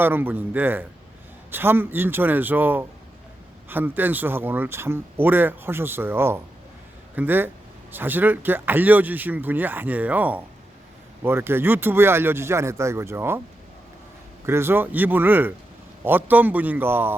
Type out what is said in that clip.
하는 분인데 참 인천에서 한 댄스 학원을 참 오래 하셨어요. 근데 사실 이렇게 알려지신 분이 아니에요. 뭐 이렇게 유튜브에 알려지지 않았다 이거죠. 그래서 이분을 어떤 분인가.